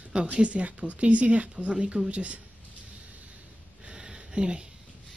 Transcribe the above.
Oh, here's the apples. Can you see the apples? Aren't they gorgeous? Anyway.